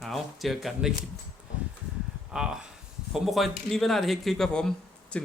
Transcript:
เอาเจอกันในคลิป ผมบ่ค่อยมีเวลาได้เฮ็ดคลิปครับผม